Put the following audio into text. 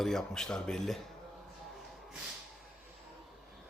Yapmışlar belli.